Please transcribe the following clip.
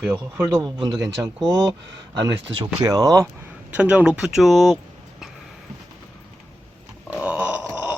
홀더 부분도 괜찮고 armrest 좋고요. 천정 루프 쪽.